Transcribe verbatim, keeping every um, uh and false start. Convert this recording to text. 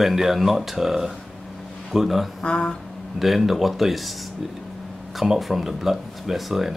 When they are not uh, good, uh, Ah. then the water is come out from the blood vessel and.